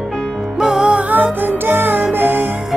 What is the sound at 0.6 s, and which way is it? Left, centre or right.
Music, centre.